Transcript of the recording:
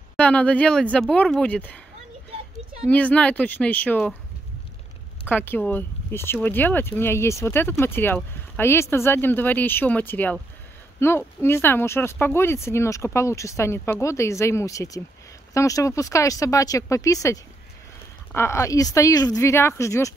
Да, надо делать забор будет. Не знаю точно еще, как его, из чего делать. У меня есть вот этот материал, а есть на заднем дворе еще материал. Ну, не знаю, может, распогодится, немножко получше станет погода, и займусь этим. Потому что выпускаешь собачек пописать, и стоишь в дверях, ждешь.